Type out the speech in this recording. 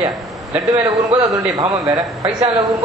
லட்டு மேல ஊறும்போது அதனுடைய பாவம் வேற, பைசால ஊறும்போது.